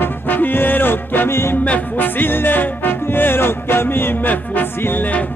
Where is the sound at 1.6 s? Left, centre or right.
Left.